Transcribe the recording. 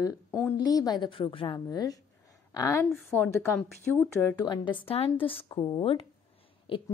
only by the programmer, and for the computer to understand this code, it